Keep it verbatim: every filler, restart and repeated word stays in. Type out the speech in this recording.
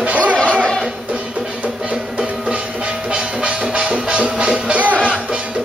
好嘞，好嘞。